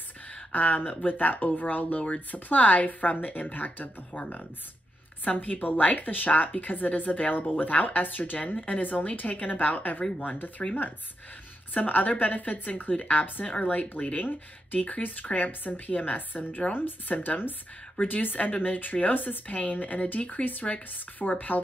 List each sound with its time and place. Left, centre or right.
0.5 s speech: left
4.1 s speech: left
10.6 s speech: left
11.7 s speech: left